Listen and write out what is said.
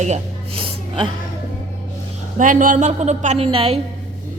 ভাই নর্মাল কোনো পানি নাই।